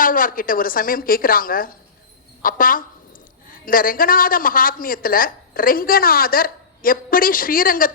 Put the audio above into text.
ஆழ்வார்கிட்ட ஒரு சமயம் கேக்குறாங்க, அப்பா இந்த ரெங்கநாத மகாத்மியத்துல ரெங்கநாதர் எப்படி ஸ்ரீரங்க